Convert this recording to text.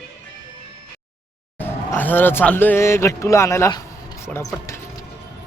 आता चाललोय गट्टूला आणायला फटाफट.